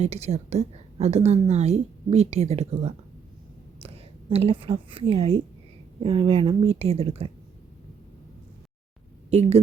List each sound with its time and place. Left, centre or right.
0.0 s a woman's voice: right
9.3 s a woman's voice: right